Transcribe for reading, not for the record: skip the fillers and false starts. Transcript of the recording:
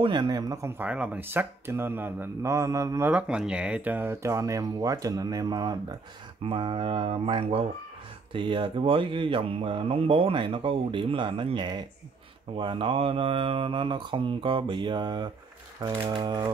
Nha anh em, nó không phải là bằng sắt cho nên là nó rất là nhẹ cho anh em quá trình anh em mà mang vô. Thì với cái dòng nón bố này nó có ưu điểm là nó nhẹ và nó không có bị.